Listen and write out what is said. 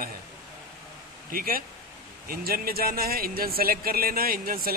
है, ठीक है। इंजन में जाना है, इंजन सेलेक्ट कर लेना है। Engine select.